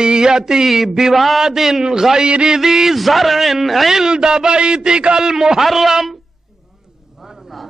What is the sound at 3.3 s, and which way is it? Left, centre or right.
Speech, centre.